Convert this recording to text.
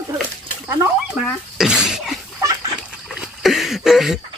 Ta nói mà.